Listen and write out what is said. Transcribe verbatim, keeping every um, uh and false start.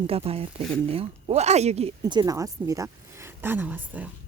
봐야 되겠네요. 와, 여기 이제 나왔습니다. 다 나왔어요.